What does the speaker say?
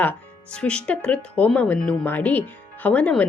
ಸ್ವಿಷ್ಟಕೃತ್ ಹೋಮವನ್ನು ಮಾಡಿ ಹವನವನ್ನು.